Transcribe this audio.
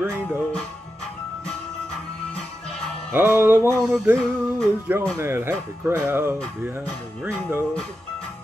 Green door. All I want to do is join that happy crowd behind the green door.